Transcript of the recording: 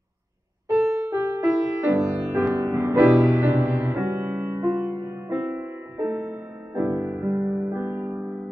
(no speech)